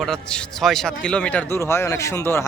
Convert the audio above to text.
6-7 kilometre দূর হয়, অনেক সুন্দর।